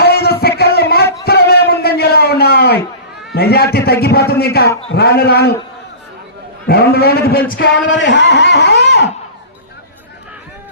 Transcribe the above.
5 సెకండ్లు మాత్రమే ముందంజలో ఉన్నాయి. మెజార్టీ తగ్గిపోతుంది ఇంకా రాను రాను. రౌండ్ రౌండ్కి పెంచుకోవాలి మరి. హా, హా, హా.